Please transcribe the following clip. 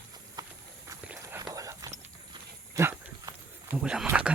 Bigla na lang nawala. Lah, nawala mga.